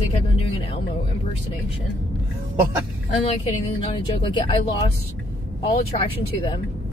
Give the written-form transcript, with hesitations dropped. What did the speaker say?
They kept on doing an Elmo impersonation. What? I'm not kidding. This is not a joke. Like, I lost all attraction to them.